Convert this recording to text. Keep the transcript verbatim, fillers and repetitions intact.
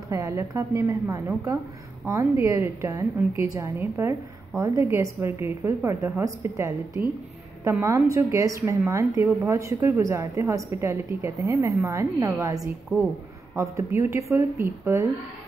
ख्याल रखा अपने मेहमानों का। On their return, उनके जाने पर, all the guest were grateful for the hospitality, तमाम जो गेस्ट मेहमान थे वो बहुत शुक्रगुजार थे। हॉस्पिटैलिटी कहते हैं मेहमान नवाजी को। Of the beautiful people.